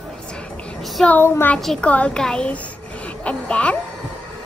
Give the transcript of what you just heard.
So magical, guys. And then